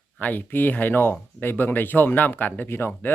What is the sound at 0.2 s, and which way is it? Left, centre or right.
Speech, left.